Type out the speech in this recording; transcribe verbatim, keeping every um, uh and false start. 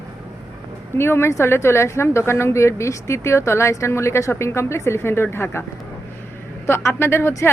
New women's হলে চলে আসলাম, দোকান নং দুইয়ের বিশ, তৃতীয় তলা, eastern Mallika shopping complex, elephant road, Dhaka. তো আপনাদের হচ্ছে।